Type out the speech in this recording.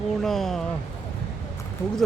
ಪೂರ್ಣ ಮುಗ್ದು.